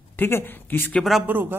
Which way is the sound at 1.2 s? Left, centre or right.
Right.